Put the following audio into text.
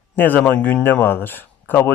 Ne zaman gündeme alır? Kabul.